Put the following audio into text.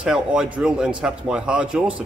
How I drilled and tapped my Hardjaws to